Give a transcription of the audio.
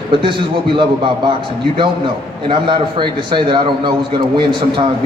But this is what we love about boxing. You don't know. And I'm not afraid to say that I don't know who's going to win sometimes.